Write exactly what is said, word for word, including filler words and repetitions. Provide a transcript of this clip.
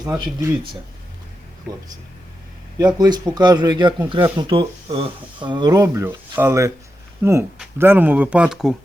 Значить, дивіться, хлопці. Я колись покажу, як я конкретно то е, е, роблю, але, ну, в даному випадку.